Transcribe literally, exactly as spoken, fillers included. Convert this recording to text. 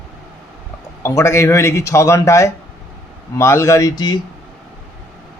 অঙ্কটাকে এইভাবে লিখি, ছ ঘন্টায় মালগাড়িটি।